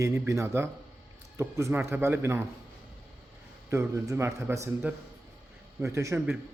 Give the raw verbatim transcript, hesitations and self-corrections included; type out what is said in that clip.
Yeni binada doqquz mərtəbəli binanın dördüncü mərtəbəsində möhtəşəm bir.